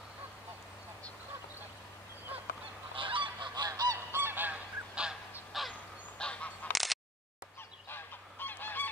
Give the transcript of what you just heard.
(no speech)